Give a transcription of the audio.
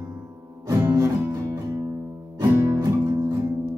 (no speech)